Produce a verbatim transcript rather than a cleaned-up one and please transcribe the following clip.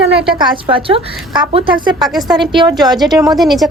একটা কাজ পাচ্ছ। কাপড় থাকছে পাকিস্তানি পিওর জর্জেটের মধ্যে, নিচে।